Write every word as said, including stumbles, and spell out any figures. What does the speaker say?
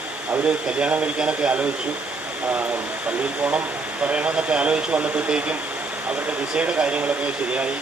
അവർ കല്യാണം കഴിക്കാനൊക്കെ ആലോചിച്ചു, ആ, പള്ളിയിൽ പോകണം പറയണമെന്നൊക്കെ ആലോചിച്ച് വന്നപ്പോഴത്തേക്കും അവരുടെ വിസയുടെ കാര്യങ്ങളൊക്കെ ശരിയായി.